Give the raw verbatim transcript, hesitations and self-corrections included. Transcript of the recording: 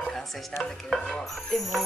完成したんだけれども、でも。